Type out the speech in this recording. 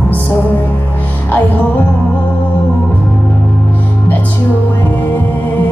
I'm sorry. I hope that you're.